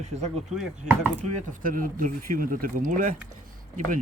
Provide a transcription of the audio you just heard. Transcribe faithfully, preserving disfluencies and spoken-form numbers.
To się zagotuje, jak to się zagotuje, to wtedy dorzucimy do tego mule i będzie.